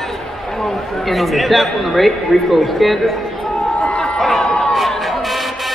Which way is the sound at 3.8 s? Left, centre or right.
Left.